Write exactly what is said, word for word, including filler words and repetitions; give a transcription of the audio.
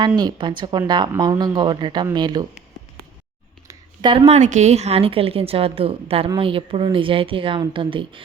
పంచకుండా మౌనంగా ఉండటం మేలు. ధర్మానికి హాని కలిగించవద్దు. ధర్మం ఎప్పుడూ నిజాయితీగా ఉంటుంది.